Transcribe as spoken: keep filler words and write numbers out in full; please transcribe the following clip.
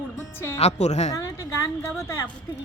বুঝছেন? আপুর, হ্যাঁ। আমি একটা গান গাবো, তাই আপুর থেকে।